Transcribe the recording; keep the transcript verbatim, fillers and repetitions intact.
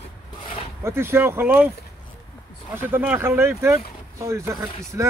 Wat is jouw geloof? Als je daarna geleefd hebt, zal je zeggen islam.